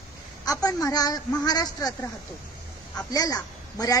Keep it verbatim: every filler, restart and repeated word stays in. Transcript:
आपण मरा महाराष्ट्रात राहतो. आपल्याला मराठी.